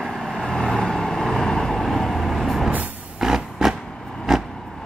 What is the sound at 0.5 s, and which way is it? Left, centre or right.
Vehicle, centre.